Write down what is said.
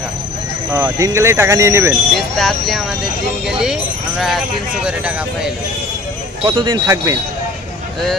ও, দিন গেলেই টাকা নিয়ে নেবেন? বেচতে আসলে আমাদের দিন গেলি আমরা 300 করে টাকা পাইল। কতদিন থাকবেন?